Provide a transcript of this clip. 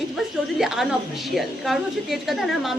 It was totally unofficial, কারণ হচ্ছে তেজগাঁ থানার মামলা।